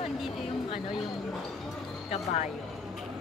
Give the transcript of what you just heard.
Andito yung ano, yung kabayo.